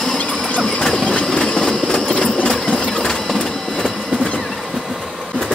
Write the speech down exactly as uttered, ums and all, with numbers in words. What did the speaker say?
(no speech)